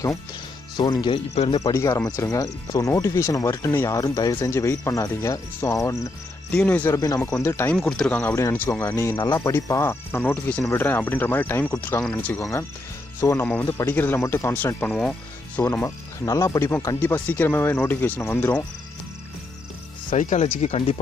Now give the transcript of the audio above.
So நீங்கள் இப்போ இருந்தே படிக்க ஆரம்பிச்சிருங்க. ஸோ நோட்டிஃபிகேஷன் வரட்டுன்னு யாரும் தயவு செஞ்சு வெயிட் பண்ணாதீங்க. ஸோ டிஎன்யூஎஸ்ஆர்பி நமக்கு வந்து டைம் கொடுத்துருக்காங்க அப்படின்னு நினச்சிக்கோங்க. நீங்கள் நல்லா படிப்பா, நான் நோட்டிஃபிகேஷன் விடுறேன் அப்படின்ற மாதிரி டைம் கொடுத்துருக்காங்கன்னு நினச்சிக்கோங்க. ஸோ நம்ம வந்து படிக்கிறதுல மட்டும் கான்சன்ட்ரேட் பண்ணுவோம். ஸோ நம்ம நல்லா படிப்போம், கண்டிப்பாக சீக்கிரமாகவே நோட்டிஃபிகேஷன் வந்துடும். சைக்காலஜிக்கு கண்டிப்பாக.